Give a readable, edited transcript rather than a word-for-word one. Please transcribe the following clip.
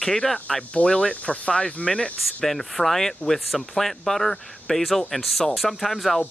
Cicada, I boil it for 5 minutes, then fry it with some plant butter, basil, and salt. Sometimes I'll